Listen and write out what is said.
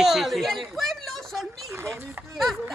Y el pueblo son miles. Basta.